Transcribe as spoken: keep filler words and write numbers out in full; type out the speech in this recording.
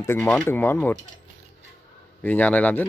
Từng món từng món một. Vì nhà này làm rất.